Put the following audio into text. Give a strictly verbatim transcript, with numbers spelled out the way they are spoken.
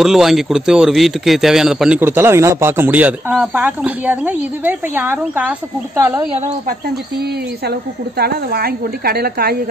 பொருள் வாங்கி கொடுத்து ஒரு வீட்டுக்கு தேவையானதை பண்ணி கொடுத்தாலும் அவங்களால பார்க்க முடியாது. பார்க்க முடியாதுங்க. இதுவே இப்போ யாரும் காசு கொடுத்தாலோ ஏதோ பத்தஞ்சு டீ செலவுக்கு கொடுத்தாலும் அதை வாங்கி கொண்டு கடையில் காய்.